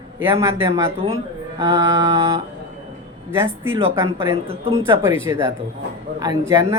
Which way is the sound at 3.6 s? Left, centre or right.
Centre.